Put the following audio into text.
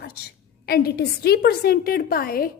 And it is represented by